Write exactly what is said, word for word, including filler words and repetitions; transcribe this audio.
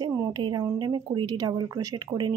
মোট এই রাউন্ডে আমি কুড়িটি ডাবল ক্রোশেট করে নিই।